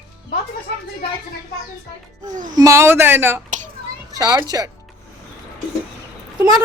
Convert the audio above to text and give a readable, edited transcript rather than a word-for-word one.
মাও দেয় না। ছাড় ছাড়। তোমার।